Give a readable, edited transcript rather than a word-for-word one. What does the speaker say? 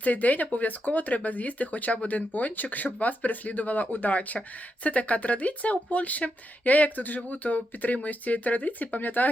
Цей день обов'язково треба з'їсти хоча б один пончик, щоб вас переслідувала удача. Це така традиція у Польщі. Я як тут живу, то підтримую цієї традиції. Пам'ятаю,